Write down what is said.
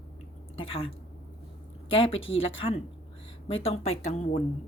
นะคะ แก้ไปทีละขั้น ไม่ต้องไปกังวล